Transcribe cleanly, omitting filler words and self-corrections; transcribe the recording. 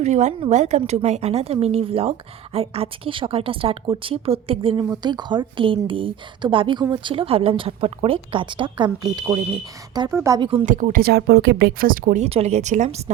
Everyone, welcome to my another mini vlog. আর আজকে সকালটা start করছি প্রত্যেক দিনের মতোই ঘর ক্লিন দিয়েই। তো বাবি ঘুমোচ্ছিল, ভাবলাম ঝটপট করে কাজটা কমপ্লিট করে নিই। তারপর বাবি ঘুম থেকে উঠে যাওয়ার পর ওকে ব্রেকফাস্ট করিয়ে চলে গেছিলাম।